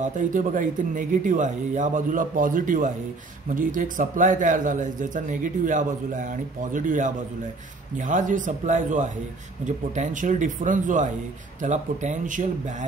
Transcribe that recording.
आता इथे बघा, इथे निगेटिव्ह आहे, या बाजूला पॉझिटिव्ह आहे, म्हणजे इथे एक सप्लाय तयार झाला आहे ज्याचा निगेटिव्ह या बाजूला आहे आणि पॉझिटिव्ह या बाजूला आहे. ह्या जे सप्लाय जो आहे, म्हणजे पोटॅन्शियल डिफरन्स जो आहे, त्याला पोटॅन्शियल.